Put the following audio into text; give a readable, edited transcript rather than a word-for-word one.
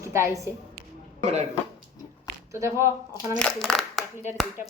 কিতা আইছে। তো দেখো, এখন আমি খুলবো 1 লিটার দুইটা।